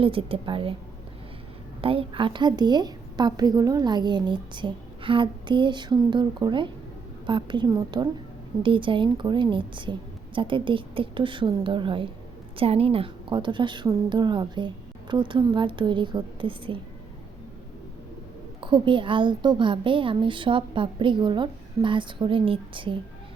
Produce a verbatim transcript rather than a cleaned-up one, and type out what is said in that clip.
যেতে পারে, তাই আঠা দিয়ে পাপড়িগুলো লাগিয়ে নিচ্ছি। হাত দিয়ে সুন্দর করে পাপড়ির মতন ডিজাইন করে নিচ্ছি, যাতে দেখতে একটু সুন্দর হয়। জানি না কতটা সুন্দর হবে, প্রথমবার তৈরি করতেছি। খুবই আলতোভাবে আমি সব পাপড়িগুলোর ভাঁজ করে নিচ্ছি।